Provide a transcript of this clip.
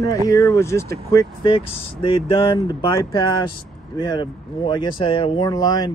Right here was just a quick fix they had done to bypass. We had a, well, I guess I had a worn line.